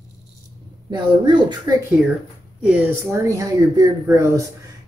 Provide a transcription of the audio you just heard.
Now the real trick here is learning how your beard grows.